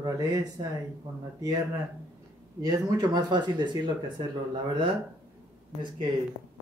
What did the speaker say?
Naturaleza y con la tierra. Y es mucho más fácil decirlo que hacerlo. La verdad es que.